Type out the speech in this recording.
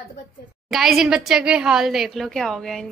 Guys in बच्चे के हाल देख लो क्या हो गया।